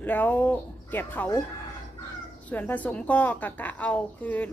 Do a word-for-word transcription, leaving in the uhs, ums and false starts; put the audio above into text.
แล้วแกะเผา ส่วนผสมก็กะกะเอาคือ